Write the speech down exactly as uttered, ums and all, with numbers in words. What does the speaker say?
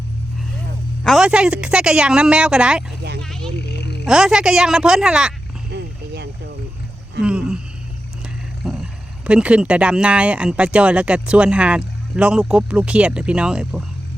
เอาใส่ใส่กระยางน้ำแมวก็ได้ กระยางกระพุ้นดี เออใส่กระยางน้ำเพิ่นหั่นละ เออกระยางตรง อืมเพิ่นขึ้นแต่ดำนายอันปลาจอยแล้วก็ส่วนหาลองลูกกบลูกเขียดเด้อพี่น้องเอ้ยพวก